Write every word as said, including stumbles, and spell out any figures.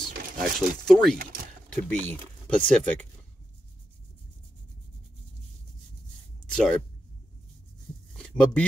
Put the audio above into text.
Actually, three to be Pacific. Sorry. My